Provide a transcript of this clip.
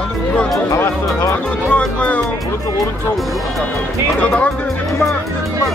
다 왔어요, 다 왔어요. 안으로 들어갈 거예요. 오른쪽, 오른쪽. 저 나가주세요. 이제 그만, 이제 그만.